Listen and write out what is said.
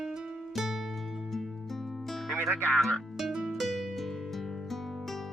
ไม่มีทักอย่างอ่ะ